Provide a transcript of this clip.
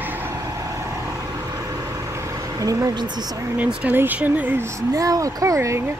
An emergency siren installation is now occurring.